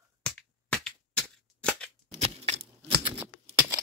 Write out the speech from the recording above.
(no speech)